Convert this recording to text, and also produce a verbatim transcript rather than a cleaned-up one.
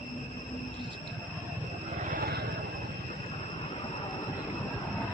(no speech)